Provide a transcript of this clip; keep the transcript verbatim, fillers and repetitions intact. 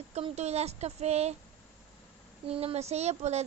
Welcome to Ila's Cafe. நீங்கள் நம்ம செய்ய போகிற.